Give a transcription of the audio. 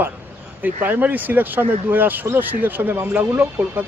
এই প্রাইমারি সিলেকশনে 2016 সিলেকশনের মামলাগুলো কলকাতা।